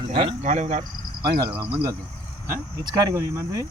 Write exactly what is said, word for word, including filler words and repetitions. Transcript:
గాలి గాలి. पाणी घालू, మందు घालतो. పిచికారి కొని మంది.